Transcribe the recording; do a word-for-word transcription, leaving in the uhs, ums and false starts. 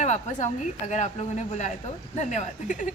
वापस आऊँगी अगर आप लोगों ने बुलाया तो। धन्यवाद।